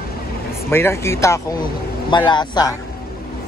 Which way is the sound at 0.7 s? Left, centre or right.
Centre.